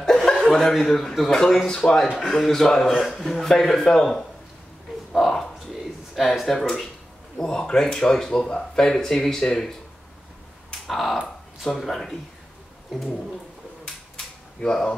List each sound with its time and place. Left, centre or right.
0.0 s chuckle: centre
0.7 s speech: centre
2.3 s speech: centre
5.1 s a sound: centre
7.3 s speech: centre
10.7 s a sound: centre
11.6 s speech: centre
12.9 s speech: centre
13.8 s cap gun: centre